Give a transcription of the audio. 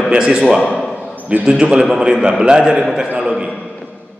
Beasiswa, ditunjuk oleh pemerintah, belajar ilmu teknologi.